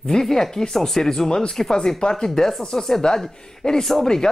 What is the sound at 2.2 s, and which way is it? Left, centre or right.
Speech, centre.